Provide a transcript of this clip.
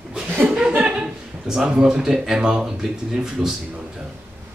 Das antwortete Emma und blickte den Fluss hinunter.